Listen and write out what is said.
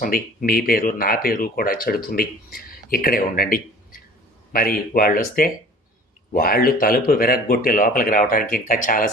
మీ పేరు నా పేరు కూడా చెడుతుంది. ఇక్కడే ఉండండి. మరి వాళ్ళు వస్తే? వాళ్ళు తలుపు విరగ్గొట్టి లోపలికి రావడానికి ఇంకా చాలా.